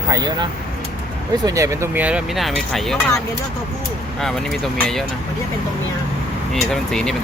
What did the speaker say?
ไข่เยอะนะ เฮ้ยส่วนใหญ่เป็นตัวเมียด้วยไม่น่ามีไข่เยอะ เมื่อวาน นะ มีเลือกตัวผู้ วันนี้มีตัวเมียเยอะนะ วันนี้เป็นตัวเมีย นี่ถ้าเป็นสีนี่เป็น